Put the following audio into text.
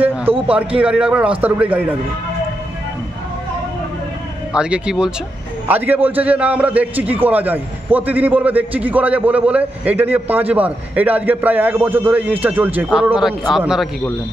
তবু পার্কিং গাড়ি রাখবে না, রাস্তার উপরেই গাড়ি রাখবে। আজকে কি বলছে? আজকে বলছে যে না, আমরা দেখছি কি করা যায়। প্রতিদিনই বলবে দেখছি কি করা যায় বলে বলে এইটা নিয়ে পাঁচবার, এটা আজকে প্রায় এক বছর ধরে এই জিনিসটা চলছে, কোনো রকম। আপনারা কি করলেন?